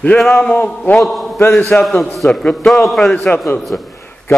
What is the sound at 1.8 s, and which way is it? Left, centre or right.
A man's voice, centre.